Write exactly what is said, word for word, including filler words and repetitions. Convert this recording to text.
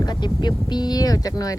ก็จะเปรี้ยวๆจักหน่อย.